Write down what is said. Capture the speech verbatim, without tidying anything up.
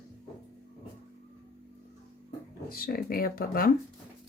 Şöyle yapalım.